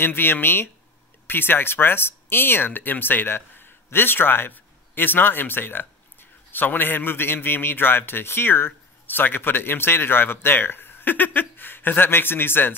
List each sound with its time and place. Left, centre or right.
0.0 s a man's voice: left